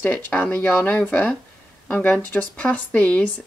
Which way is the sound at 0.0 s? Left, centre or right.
Left.